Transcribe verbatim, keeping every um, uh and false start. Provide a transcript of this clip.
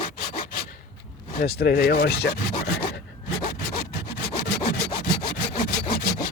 Testereyle yavaşça.